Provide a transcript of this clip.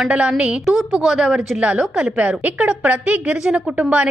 మండలాన్ని తూర్పు గోదావరి జిల్లాలో కలిపారు. ఇక్కడ ప్రతి గిరిజన కుటుంబానికి